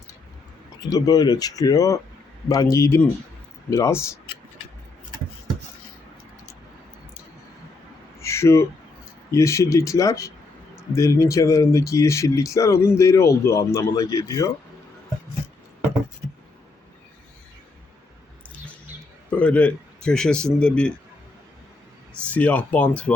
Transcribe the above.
Kutu da böyle çıkıyor. Ben giydim biraz. Şu yeşillikler, derinin kenarındaki yeşillikler onun deri olduğu anlamına geliyor. Böyle köşesinde bir siyah bant var.